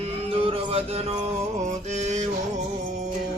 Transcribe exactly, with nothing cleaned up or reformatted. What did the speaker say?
દુર્વદનો દેવો.